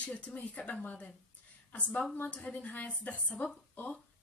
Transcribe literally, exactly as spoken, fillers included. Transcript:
Timihii ka dhammaadeen. Asbaabo maanta waxaa idin hayaa saddex sabab oo.